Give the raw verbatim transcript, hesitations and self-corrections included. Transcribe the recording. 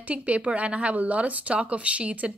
Paper, and I have a lot of stock of sheets and